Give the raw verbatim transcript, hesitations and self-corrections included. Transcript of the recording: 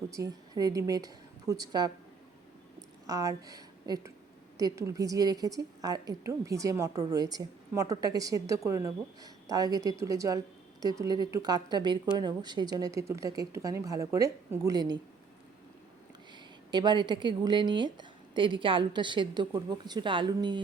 কুচি, রেডিমেড ফুচকা আর একটু তেঁতুল ভিজিয়ে রেখেছি, আর একটু ভিজে মটর রয়েছে। মটরটাকে সেদ্ধ করে নেব। তার আগে তেঁতুলের জল, তেঁতুলের একটু কাতটা বের করে নেব, সেই জন্য তেঁতুলটাকে একটুখানি ভালো করে গুলে নিই। এবার এটাকে গুলে নিয়ে এদিকে আলুটা সেদ্ধ করব। কিছুটা আলু নিয়ে।